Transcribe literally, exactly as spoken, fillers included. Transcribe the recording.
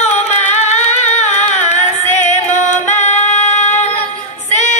Ma, c'est mon ma, c'est.